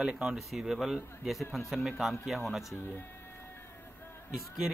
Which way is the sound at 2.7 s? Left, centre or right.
Left.